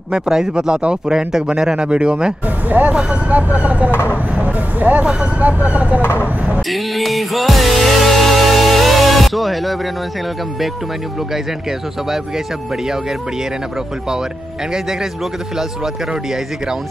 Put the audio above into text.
मैं प्राइस बतलाता हूँ, पूरा एंड तक बने रहना वीडियो में। So hello everyone, once again welcome back to my new blog guys. And कैसे हो सब? आप गाइस सब बढ़िया हो गया, बढ़िया रहना पूरा full power. And guys देख रहे हैं इस ब्लॉग की तो फिलहाल शुरुआत कर रहा हूँ DIG ground.